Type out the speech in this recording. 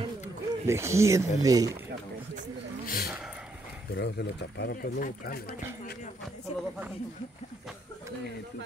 De. Pero se lo taparon, pues no buscarle.